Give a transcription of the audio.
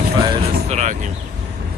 Ресторанів.